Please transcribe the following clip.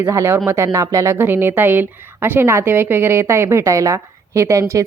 झाल्यावर मग त्यांना आपल्याला घरी नेता येईल. असे नातेवाईक वगैरे येत आहे भेटायला. हे त्यांचे.